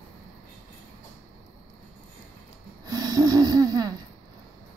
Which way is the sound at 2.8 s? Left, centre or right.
Centre.